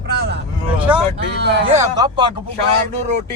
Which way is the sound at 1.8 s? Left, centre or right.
Centre.